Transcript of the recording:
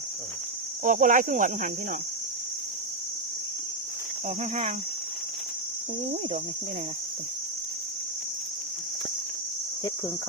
ออกบ่หลายครึ่งหวัดมันหันพี่น้อง ออกห่างๆ อุ้ย ดอกนี่ได้ไหนล่ะ เห็ดเผิ้ง